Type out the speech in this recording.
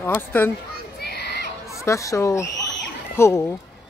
Austin special pool.